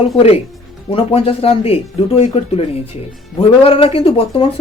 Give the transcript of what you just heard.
করে 49 রান দিয়ে দুটো উইকেট তুলে নিয়েছে। বৈভব অরোরা কিন্তু বর্তমান।